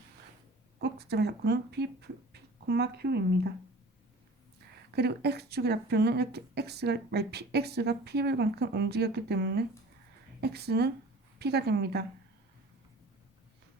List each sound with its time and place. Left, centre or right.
0.8 s speech: right
4.9 s speech: right